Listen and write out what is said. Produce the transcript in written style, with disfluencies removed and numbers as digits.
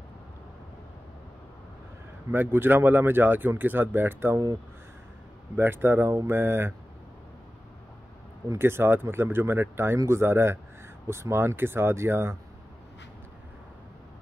मैं गुजरांवाला में जाके उनके साथ बैठता रहा हूँ। मैं उनके साथ मतलब जो मैंने टाइम गुजारा है उस्मान के साथ या।